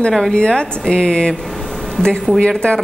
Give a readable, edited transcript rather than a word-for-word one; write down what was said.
Vulnerabilidad descubierta.